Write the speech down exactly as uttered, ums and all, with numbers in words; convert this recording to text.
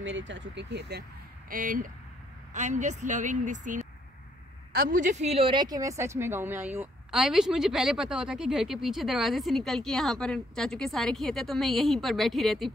मेरे चाचू के खेत हैं and I am just loving this scene। अब मुझे फील हो रहा है कि मैं सच में गांव में आई हूँ। I wish मुझे पहले पता होता कि घर के पीछे दरवाजे से निकल के यहाँ पर चाचू के सारे खेत है, तो मैं यहीं पर बैठी रहती।